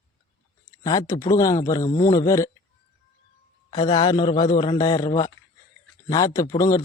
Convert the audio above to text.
நாற்று பிடுங்குறாங்க பாருங்கள், 3 பேர். அது 600 ரூபா, அது ஒரு 2000 ரூபா. நாற்று பிடுங்கிறது.